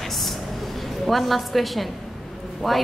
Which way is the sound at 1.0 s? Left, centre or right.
Centre.